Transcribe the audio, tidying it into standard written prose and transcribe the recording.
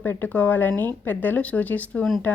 పెట్టుకోవాలని పెద్దలు సూచిస్తూ ఉంటారు.